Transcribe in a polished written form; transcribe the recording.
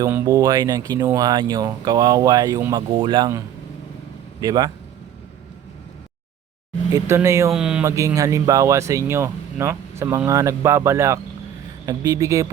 Yung buhay ng kinuha nyo, kawawa yung magulang. 'Di ba? Ito na yung maging halimbawa sa inyo, no? Sa mga nagbabalak. Nagbibigay.